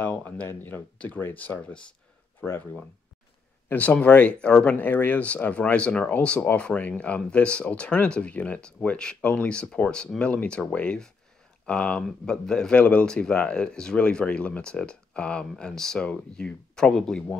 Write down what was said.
And then, degrade service for everyone. In some very urban areas, Verizon are also offering this alternative unit, which only supports millimeter wave, but the availability of that is really very limited, and so you probably won't.